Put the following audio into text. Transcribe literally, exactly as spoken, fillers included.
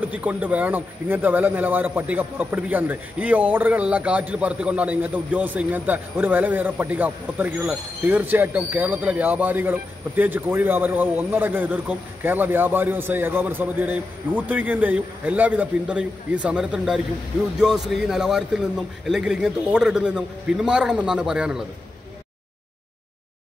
കൊണ്ട് വേണം ഇങ്ങനത്തെ വില നിലവാര പട്ടിക പുറപ്പെടുവിക്കാനുണ്ട്. ഈ ഓർഡറുകളെല്ലാം കാറ്റിൽ പറത്തിക്കൊണ്ടാണ് ഇങ്ങനത്തെ ഉദ്യോഗസ്ഥർ ഇങ്ങനത്തെ ഒരു വില വിവര പട്ടിക പുറത്തിറക്കിയിട്ടുള്ളത്. തീർച്ചയായിട്ടും കേരളത്തിലെ വ്യാപാരികളും പ്രത്യേകിച്ച് കോഴി വ്യാപാരികളും ഒന്നടങ്കം എതിർക്കും. കേരള വ്യാപാരി വ്യവസായി ഏകോപന സമിതിയുടെയും യൂത്ത് വിങ്ങിന്റെയും എല്ലാവിധ പിന്തുണയും ഈ സമരത്തിനുണ്ടായിരിക്കും. ഈ ഉദ്യോഗസ്ഥർ ഈ നിലവാരത്തിൽ നിന്നും അല്ലെങ്കിൽ ഇങ്ങനത്തെ ഓർഡർ ഇടുന്നതിൽ നിന്നും പിന്മാറണമെന്നാണ് പറയാനുള്ളത്.